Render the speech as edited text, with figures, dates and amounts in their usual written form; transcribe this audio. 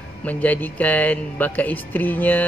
Menjadikan bakal isterinya.